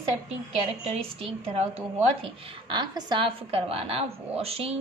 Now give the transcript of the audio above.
Septic characteristic ધરાવતું હોવાથી આંખ સાફ કરવાના વોશિંગ.